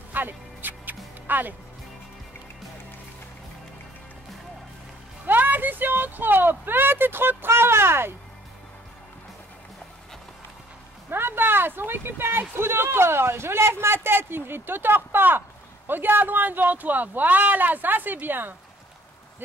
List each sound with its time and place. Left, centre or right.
0.1 s music: right
5.2 s speech: right
11.1 s speech: right